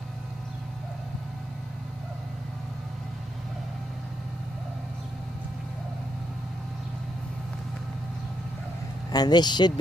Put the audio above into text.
And this should